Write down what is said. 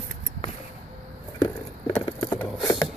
What else?